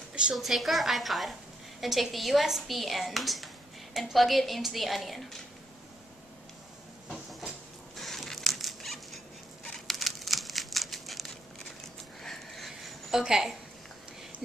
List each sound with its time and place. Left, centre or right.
0.3 s speech: centre
7.9 s patter: centre
9.8 s a sound: centre
13.2 s a woman's voice: centre